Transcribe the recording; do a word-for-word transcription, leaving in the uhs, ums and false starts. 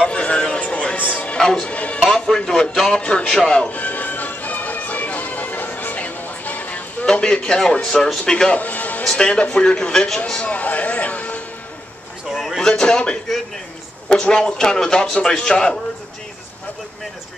Offering her another choice. I was offering to adopt her child. Don't be a coward, sir. Speak up. Stand up for your convictions. I am. So are we. Well, then tell me. Good news. What's wrong with trying to adopt somebody's child? Words of Jesus' public ministry.